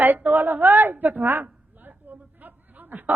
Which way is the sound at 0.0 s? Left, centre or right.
Right.